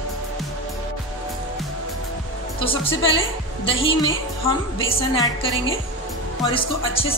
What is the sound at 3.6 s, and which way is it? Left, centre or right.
A woman's voice, centre.